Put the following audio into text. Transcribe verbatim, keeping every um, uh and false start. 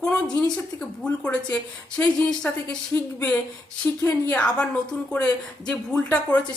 কোনো জিনিসের থেকে ভুল করেছে, সেই জিনিসটা থেকে শিখবে, শিখে নিয়ে আবার নতুন করে যে ভুলটা করেছে।